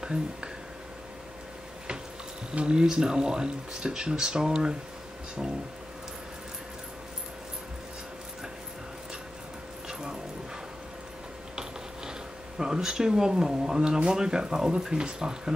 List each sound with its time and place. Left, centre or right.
0.0 s speech: centre
2.5 s speech: right
9.8 s music: centre
12.1 s speech: centre